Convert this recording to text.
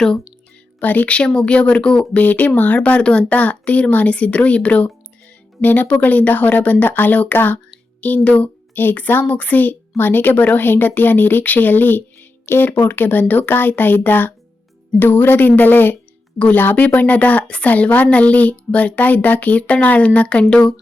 ಪರೀಕ್ಷೆ ಮುಗಿಯೋವರೆಗೂ ಭೇಟಿ ಮಾಡಬಾರ್ದು ಅಂತ ತೀರ್ಮಾನಿಸಿದ್ರು ಇಬ್ರು. ನೆನಪುಗಳಿಂದ ಹೊರಬಂದ ಅಲೋಕ ಇಂದು ಎಕ್ಸಾಮ್ ಮುಗಿಸಿ ಮನೆಗೆ ಬರೋ ಹೆಂಡತಿಯ ನಿರೀಕ್ಷೆಯಲ್ಲಿ ಏರ್ಪೋರ್ಟ್ಗೆ ಬಂದು ಕಾಯ್ತಾ ಇದ್ದ. ದೂರದಿಂದಲೇ ಗುಲಾಬಿ ಬಣ್ಣದ ಸಲ್ವಾರ್ನಲ್ಲಿ ಬರ್ತಾ ಇದ್ದ ಕೀರ್ತನಾಳನ್ನ ಕಂಡು.